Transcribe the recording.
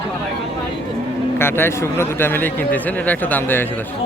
কাটায় শুকনো দুটা মিলিয়ে কিনতেছেন। এটা একটা দাম দেওয়া হয়েছে দর্শক।